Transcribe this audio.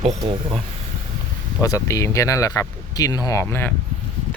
โอ้โห พอ steam แค่นั้นแหละครับกลิ่นหอมนะฮะ